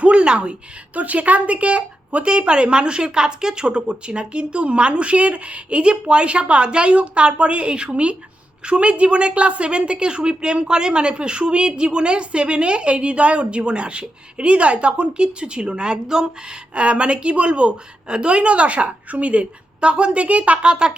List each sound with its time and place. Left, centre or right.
0.0 s a sound: right
0.9 s a woman's voice: right; by 16.3 s centre
16.7 s a woman's voice: right
20.6 s a woman's voice: right